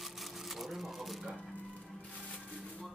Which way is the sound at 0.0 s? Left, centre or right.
Centre.